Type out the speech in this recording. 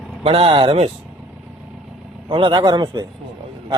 પણ આ રમેશ, હમણાં તાકો રમેશભાઈ.